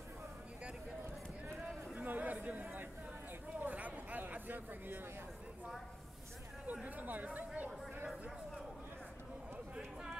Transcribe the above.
You gotta give them a gift. You know, you gotta give them like a shirt from here. You gonna give somebody a singlet?